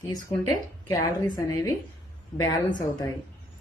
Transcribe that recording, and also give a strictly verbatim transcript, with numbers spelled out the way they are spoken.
తీసుకుంటే క్యాలరీస్ అనేవి బ్యాలెన్స్ అవుతాయి.